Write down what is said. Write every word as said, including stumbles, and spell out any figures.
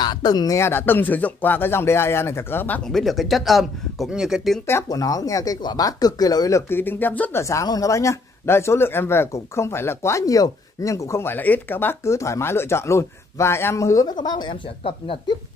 Đã từng nghe, đã từng sử dụng qua cái dòng đê a e này thì các bác cũng biết được cái chất âm cũng như cái tiếng tép của nó, nghe cái quả bát cực kỳ là uy lực, cái tiếng tép rất là sáng luôn các bác nhá. Đây, số lượng em về cũng không phải là quá nhiều nhưng cũng không phải là ít, các bác cứ thoải mái lựa chọn luôn. Và em hứa với các bác là em sẽ cập nhật tiếp.